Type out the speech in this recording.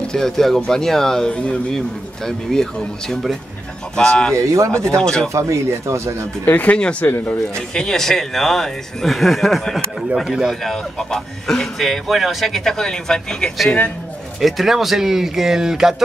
Estoy acompañado, vinieron también mi viejo, como siempre. Papá, así que igualmente estamos en familia, estamos acá en Pilar. El genio es él, en realidad. El genio es él, ¿no? Es un ídolo. Bueno, lo acompaña a todos lados, papá. Bueno, o sea que estás con el infantil que estrenan. Sí. Estrenamos el 14.